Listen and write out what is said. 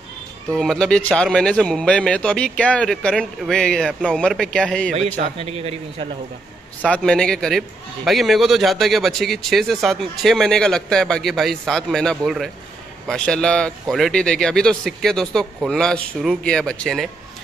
तो मतलब ये 4 महीने से मुंबई में है, तो अभी क्या करंट वे अपना उम्र पे क्या है ये बच्चा? 7 महीने के करीब इंशाल्लाह होगा। 7 महीने के करीब। बाकी मेरे को तो जहाँ तक है बच्चे की 6 से 7, 6 महीने का लगता है, बाकी भाई 7 महीना बोल रहे हैं। माशाल्लाह क्वालिटी देखिए, अभी तो सिक्के दोस्तों खोलना शुरू किया है बच्चे ने।